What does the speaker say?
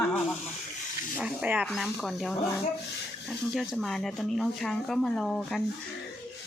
ไปอาบน้ำก่อนเดี๋ยวเรา นักท่องเที่ยวจะมาแล้วตอนนี้น้องช้างก็มารอกัน